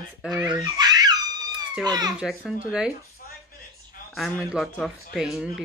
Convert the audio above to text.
A steroid injection today. I'm with lots of pain.